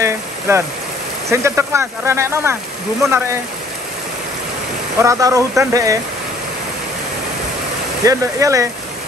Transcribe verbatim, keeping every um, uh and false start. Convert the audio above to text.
Lan. Sing cedhek Mas, renekno Mas, gumun areke. Ora tau udan dhek. Ya, iya le.